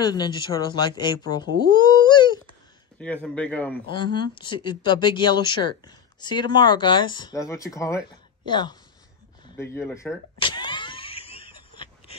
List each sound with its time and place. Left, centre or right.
0.0 s speech: centre
3.0 s speech: centre
3.9 s speech: centre
10.4 s power windows: centre